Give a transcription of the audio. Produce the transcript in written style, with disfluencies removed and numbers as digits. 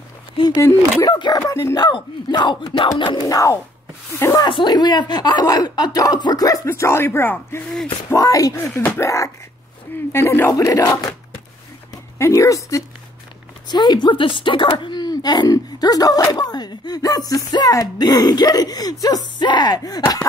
And we don't care about it. No, no, no, no, no. And lastly, we have I Want a Dog for Christmas, Charlie Brown. Buy the back and then open it up. And here's the tape with the sticker, and there's no label on it. That's just sad. You get it? It's just sad.